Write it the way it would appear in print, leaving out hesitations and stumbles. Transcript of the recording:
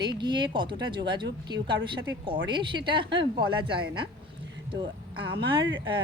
গিয়ে কতটা যোগাযোগ কেউ কারোর সাথে করে সেটা বলা যায় না। তো আমার